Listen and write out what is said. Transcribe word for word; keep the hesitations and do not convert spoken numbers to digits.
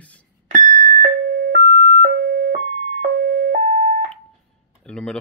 El número